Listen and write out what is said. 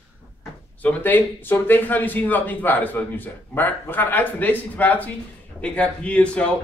Zometeen gaan jullie zien dat het niet waar is wat ik nu zeg. Maar we gaan uit van deze situatie. Ik heb hier zo.